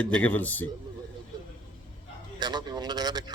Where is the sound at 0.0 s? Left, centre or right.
Centre.